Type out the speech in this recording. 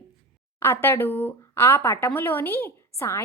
అతడు ఆ పటములోని.